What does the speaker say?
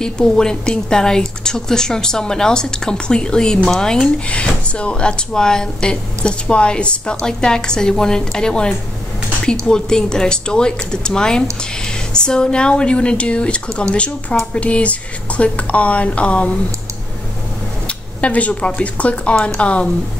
People wouldn't think that I took this from someone else. It's completely mine. So that's why it's spelled like that, because I didn't want people to think that I stole it, because it's mine. So now what you want to do is click on Visual Properties, click on not Visual Properties, click on